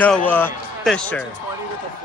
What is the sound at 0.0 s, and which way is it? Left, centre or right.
A man's voice, centre.